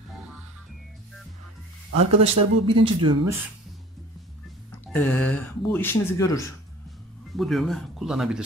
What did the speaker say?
Arkadaşlar, bu birinci düğümümüz. Bu işinizi görür. Bu düğümü kullanabilirsiniz.